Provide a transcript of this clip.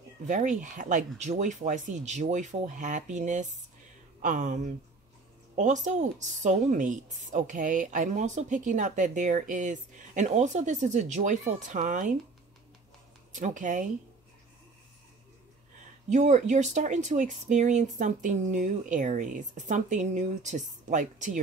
Very like joyful. I see joyful happiness. Also soulmates, okay? I'm also picking up that there is, and also this is a joyful time, okay? You're starting to experience something new, Aries, something new to